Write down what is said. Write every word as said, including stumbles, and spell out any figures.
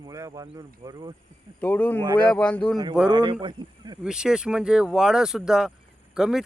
मुळ्या बांधून भरून तोडून मुळ्या बांधून भरून, विशेष म्हणजे वाडंसुद्धा कमीत.